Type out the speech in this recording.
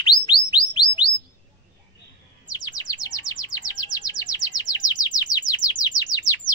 (no speech)